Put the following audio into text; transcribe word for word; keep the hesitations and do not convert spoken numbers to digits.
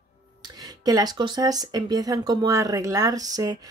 Que las cosas empiezan como a arreglarse.